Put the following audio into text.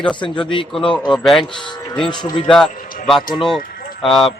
হোসেন যদি কোনো ব্যাংক ঋণ সুবিধা বা কোনো